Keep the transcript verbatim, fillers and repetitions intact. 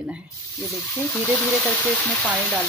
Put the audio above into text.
है। ये देखिए, धीरे धीरे करके इसमें पानी डाल।